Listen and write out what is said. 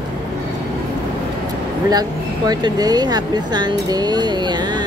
Vlog for today. Happy Sunday. Ayan.